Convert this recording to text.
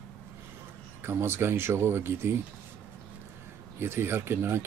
կամ ազգային ժողովը գիտի, եթե իհարկե նրանք։